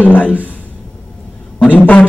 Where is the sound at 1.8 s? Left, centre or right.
Left.